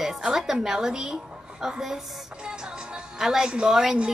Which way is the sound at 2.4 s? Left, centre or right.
Centre.